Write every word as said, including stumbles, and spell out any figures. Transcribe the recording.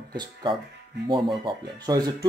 This got more and more popular. So it's a two.